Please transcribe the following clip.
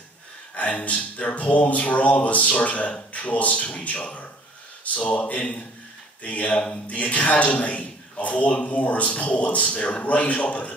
And their poems were always sort of close to each other. So in the Academy of Old Moore's Poets, they're right up at the